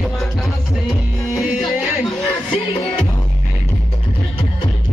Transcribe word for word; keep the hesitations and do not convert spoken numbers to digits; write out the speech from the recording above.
Terima kasih. Asik.